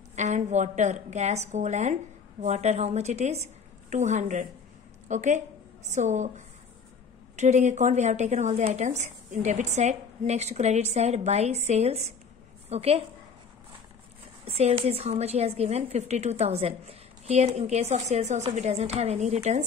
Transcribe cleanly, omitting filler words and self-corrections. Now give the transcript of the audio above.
and water. Gas, coal and water, how much it is? 200. Okay, so trading account we have taken all the items in debit side. Next credit side, by sales. Okay, sales is how much he has given? 52,000. Here in case of sales also we doesn't have any returns.